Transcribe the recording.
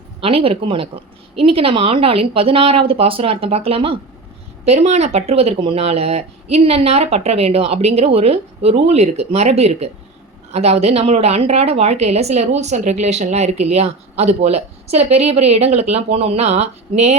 அனைவருக்கும் வணக்கம். இன்னைக்கு நம்ம ஆண்டாளின் 16வது பாசுரார்த்தம் பார்க்கலாமா? பெருமானை பற்றுவதற்கு முன்னால இன்னன்னார பற்ற வேண்டும் அப்படிங்கிற ஒரு ரூல் இருக்கு, மரபு இருக்கு. அதாவது நம்மளோட அன்றாட வாழ்க்கையில சில ரூல்ஸ் அண்ட் ரெகுலேஷன்லாம் இருக்கு இல்லையா? அது போல சில பெரிய பெரிய இடங்களுக்கெல்லாம் போனோம்னா.